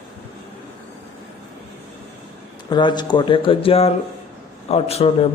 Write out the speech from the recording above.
Rajkot 1800.